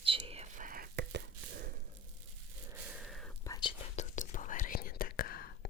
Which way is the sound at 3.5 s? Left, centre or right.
Centre.